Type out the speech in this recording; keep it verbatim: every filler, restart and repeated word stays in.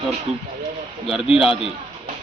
खूप गर्दी राहते.